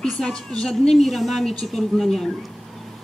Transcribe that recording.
Pisać żadnymi ramami czy porównaniami.